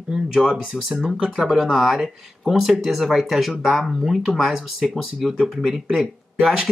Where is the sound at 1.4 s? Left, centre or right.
Centre.